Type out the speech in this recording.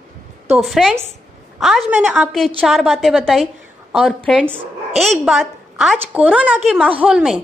तो फ्रेंड्स, आज मैंने आपके चार बातें बताई। और फ्रेंड्स, एक बात, आज कोरोना के माहौल में।